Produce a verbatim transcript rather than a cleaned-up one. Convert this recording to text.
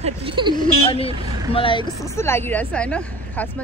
अनि मलाई कस्तो कस्तो लागिरहेछ होइन खासमा।